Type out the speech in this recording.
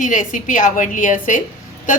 ही recipe आवडली असेल तर.